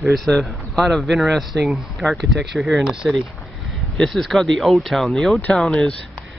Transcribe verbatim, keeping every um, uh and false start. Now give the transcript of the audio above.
There's a lot of interesting architecture here in the city. This is called the Old Town. The Old Town is